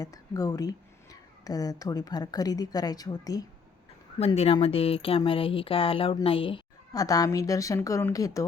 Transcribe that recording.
गौरी. तर थोडीफार खरेदी करायची होती. मंदिरामध्ये कॅमेराही काय अलाउड नाही आहे. आता आम्ही दर्शन करून घेतो.